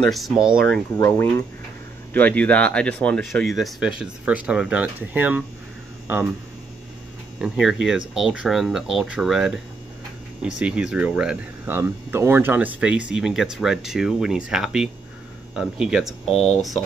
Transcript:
They're smaller and growing do I do that. I just wanted to show you this fish. It's the first time I've done it to him. And here he is, Ultron, the ultra red. You see he's real red. The orange on his face even gets red too when he's happy. He gets all solid.